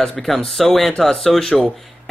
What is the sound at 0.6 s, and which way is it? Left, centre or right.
Speech, centre.